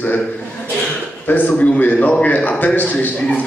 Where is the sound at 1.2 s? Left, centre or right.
Left.